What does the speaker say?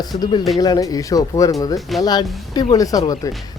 മസ്ജിദ് ബിൽഡിങ്ങിലാണ് ഈ ഷോപ്പ് വരുന്നത്. നല്ല അടിപൊളി സർബത്ത്.